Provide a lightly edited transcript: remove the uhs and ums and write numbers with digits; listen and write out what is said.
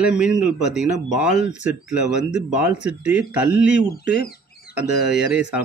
சில மீன்கள் பார்த்தீங்கன்னா பால் செட்டில் வந்து பால் செட்டு தள்ளி விட்டு அந்த இரையை.